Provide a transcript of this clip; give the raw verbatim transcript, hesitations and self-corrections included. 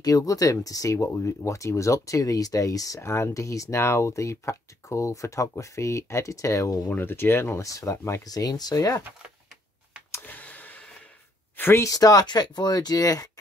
Googled him to see what we, what he was up to these days, and he's now the practical photography editor, or one of the journalists for that magazine. So yeah. Three Star Trek Voyager.